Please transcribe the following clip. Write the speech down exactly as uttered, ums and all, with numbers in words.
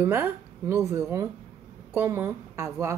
Demain, nous verrons comment avoir.